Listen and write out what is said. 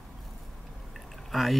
Aí.